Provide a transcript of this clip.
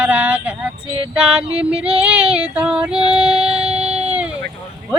গাছে ডালিম রে ধরে।